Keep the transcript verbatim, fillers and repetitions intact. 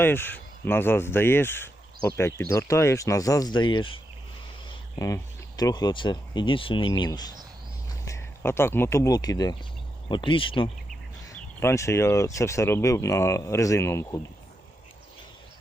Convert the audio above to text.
Назад здаєш, опять підгортаєш, назад здаєш. О, трохи оце єдиний мінус. А так, мотоблок іде отлично. Раніше я це все робив на резиновому ходу.